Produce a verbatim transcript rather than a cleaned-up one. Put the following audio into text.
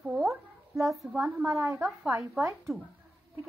Four plus one हमारा आएगा five by two, ठीक है।